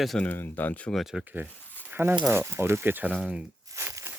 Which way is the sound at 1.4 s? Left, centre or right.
Left.